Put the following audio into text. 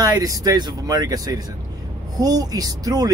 United States of America citizen. Who is truly